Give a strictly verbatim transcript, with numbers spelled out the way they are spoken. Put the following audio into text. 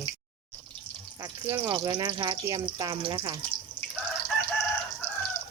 ตักเครื่องออกแล้วนะคะ เตรียมตำแล้วค่ะ